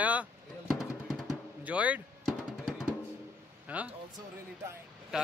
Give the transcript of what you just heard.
Yeah. Enjoyed? Very much. Huh? Also really tired.